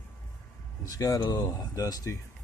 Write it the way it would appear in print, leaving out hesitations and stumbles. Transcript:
It's got a little dusty.